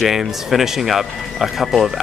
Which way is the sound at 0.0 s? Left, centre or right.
Centre.